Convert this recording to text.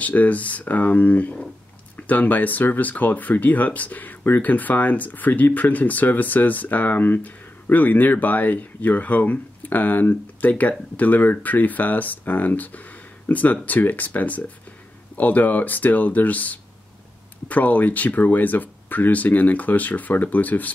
Is done by a service called 3D Hubs, where you can find 3D printing services really nearby your home, and they get delivered pretty fast and it's not too expensive. Although still there's probably cheaper ways of producing an enclosure for the Bluetooth.